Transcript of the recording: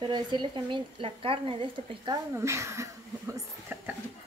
Pero decirles que a mí la carne de este pescado no me gusta tanto.